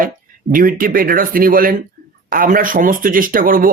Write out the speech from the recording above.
Dmitry Petratos তিনি বলেন, আমরা সমস্ত চেষ্টা করব।